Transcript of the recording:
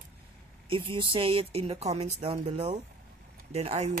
If you say it in the comments down below, then I will.